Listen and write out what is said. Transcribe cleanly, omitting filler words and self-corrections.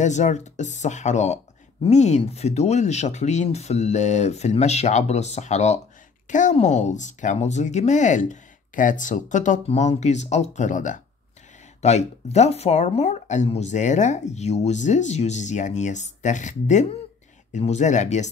Desert الصحراء. مين في دول اللي شاطرين في المشي عبر الصحراء؟ Camels، camels الجمال، cats القطط، monkeys القردة. طيب، the farmer المزارع uses، uses يعني يستخدم، المزارع.